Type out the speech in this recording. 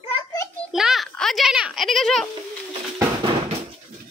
না আর যায় না, এদিকে এসো।